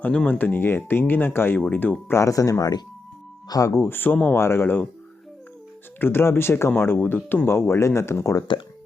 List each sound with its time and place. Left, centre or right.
0.0 s speech: centre
0.3 s speech: left
1.5 s speech: left
2.1 s speech: left
3.7 s speech: left
4.4 s speech: left
6.0 s speech: left